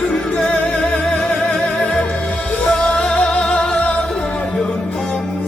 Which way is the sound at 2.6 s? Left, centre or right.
Left.